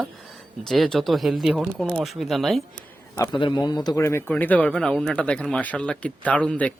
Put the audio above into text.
যে যত হেলদি হন কোনো অসুবিধা নাই, আপনাদের মন মতো করে মেক করে নিতে পারবেন। আর ওড়নাটা দেখেন মাশাআল্লাহ কি দারুণ দেখতে।